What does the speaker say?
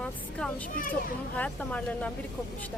Bağlantısı kalmış bir toplumun hayat damarlarından biri kopmuş.